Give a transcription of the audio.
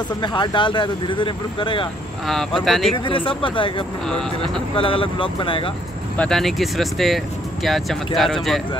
सब में हाथ डाल रहा है तो धीरे धीरे इम्प्रूव करेगा। हाँ, पता नहीं धीरे धीरे सब बताएगा अपने ब्लॉग के, अलग अलग ब्लॉग बनाएगा। पता नहीं किस रास्ते क्या चमत्कार हो जाए।